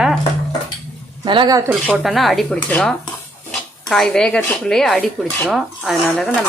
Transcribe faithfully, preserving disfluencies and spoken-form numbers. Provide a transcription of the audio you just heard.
மிளகாத்தூள் போட்டோன்னா அடி பிடிச்சிரும். காய் வேகத்துக்குள்ளேயே அடி பிடிச்சிரும். அதனால தான் நான்.